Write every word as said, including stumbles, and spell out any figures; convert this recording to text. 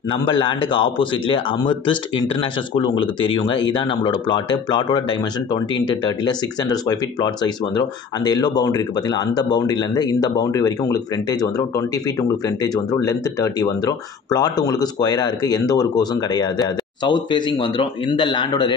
நம்ம லேண்டுக்கு ஆப்போசிட்லேயே amethyst international school உங்களுக்கு தெரியுங்க. இதான் நம்மளோட plot. பிளாட்டோட dimension twenty into தேர்ட்டியில் six hundred square feet plot size வந்துடும். அந்த எல்லோ பவுண்டரி இருக்குது பார்த்தீங்களா, அந்த பவுண்டரியிலேருந்து இந்த பவுண்டரி வரைக்கும் உங்களுக்கு ஃப்ரண்டேஜ் வந்துடும். டுவெண்ட்டி ஃபீட் உங்களுக்கு ஃப்ரண்டேஜ் வந்துடும். லென்த் தேர்ட்டி வந்துடும். பிளாட் உங்களுக்கு ஸ்கொயராக இருக்குது, எந்த ஒரு கோர்ஸும் கிடையாது. சவுத் ஃபேஸிங் வந்துடும். இந்த லேண்டோட.